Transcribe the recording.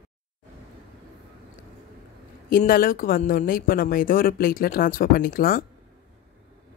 இந்த அளவுக்கு வந்தோடனே இப்போ நம்ம ஏதோ ஒரு பிளேட்டில் ட்ரான்ஸ்ஃபர் பண்ணிக்கலாம்.